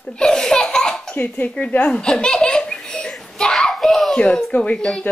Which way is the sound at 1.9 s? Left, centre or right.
Centre.